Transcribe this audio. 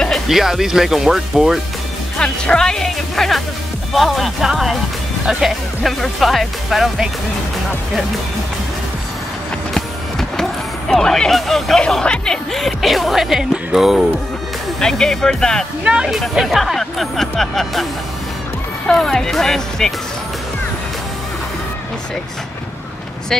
You got to at least make them work for it. I'm trying. I'm trying not to fall and die. Okay, number 5. If I don't make this, it's not good. Oh my god. Oh, come on. It went in. It went in. Go. I gave her that. No, you did not. Oh my god. This is 6. It's 6.